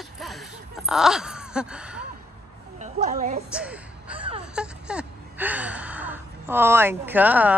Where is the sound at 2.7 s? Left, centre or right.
Right.